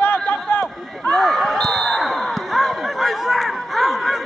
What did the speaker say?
Don't foul!